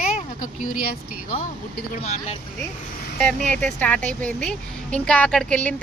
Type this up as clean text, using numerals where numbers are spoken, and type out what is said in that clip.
ఒక క్యూరియాసిటీ, ఇగో బుడ్డిది కూడా మాట్లాడుతుంది. జర్నీ అయితే స్టార్ట్ అయిపోయింది. ఇంకా అక్కడికి వెళ్ళిన.